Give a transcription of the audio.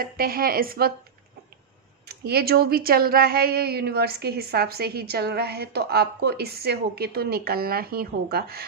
सकते हैं इस वक्त ये जो भी चल रहा है ये यूनिवर्स के हिसाब से ही चल रहा है, तो आपको इससे होके तो निकलना ही होगा।